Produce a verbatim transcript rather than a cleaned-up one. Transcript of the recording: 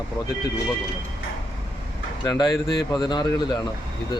Project രൂപം കൊണ്ടത്. രണ്ടായിരത്തി പതിനാറുകളിലാണ് ഇത്.